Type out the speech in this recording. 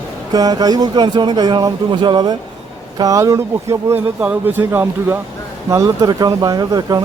കൈ പൊക്കി കാണിച്ചു വേണമെങ്കിൽ കൈ കാണാൻ പറ്റും. പക്ഷെ അല്ലാതെ കാലുകൊണ്ട് പൊക്കിയപ്പോൾ എന്റെ തല ഉപയോഗിച്ച് കാണാൻ പറ്റില്ല. നല്ല തിരക്കാണ്, ഭയങ്കര തിരക്കാണ്.